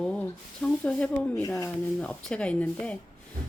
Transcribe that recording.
청소해봄이라는 업체가 있는데.